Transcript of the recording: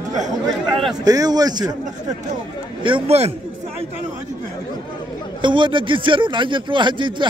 ايوا ايوا هو أنا كيسيروا نعيط واحد يدفع.